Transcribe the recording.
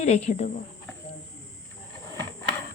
রেখে দেবো।